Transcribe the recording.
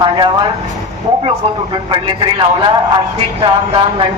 माझ्यावर खूप लोक तुटून पडले तरी लावला आर्थिक दाम दाम दंड.